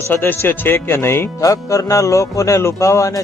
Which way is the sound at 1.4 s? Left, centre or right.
Left.